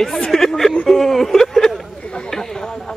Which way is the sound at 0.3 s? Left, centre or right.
Centre.